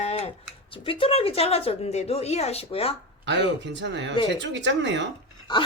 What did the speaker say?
좀 삐뚤하게 잘라졌는데도 이해하시고요. 아유, 네. 괜찮아요. 네. 제 쪽이 작네요.